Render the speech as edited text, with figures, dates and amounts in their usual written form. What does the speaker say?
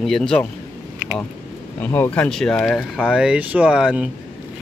严重，好，然后看起来还算。